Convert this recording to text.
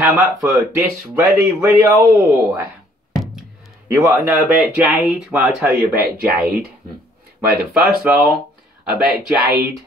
Come up for this ready video. You want to know about Jade? Well, I'll tell you about Jade. Well, first of all, about Jade.